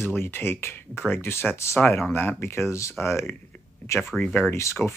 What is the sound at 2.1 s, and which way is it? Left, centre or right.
Speech, left.